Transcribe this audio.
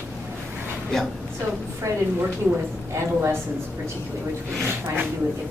Yeah. So Fred, in working with adolescents particularly, which we're trying to do with